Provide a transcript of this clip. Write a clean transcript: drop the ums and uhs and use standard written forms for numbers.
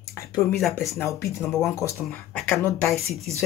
I promise that person I'll be the number one customer. I cannot dice it. It's